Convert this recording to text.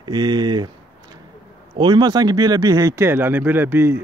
Oyma sanki böyle bir heykel, hani böyle bir.